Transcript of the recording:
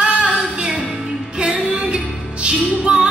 Again, you can get what you want.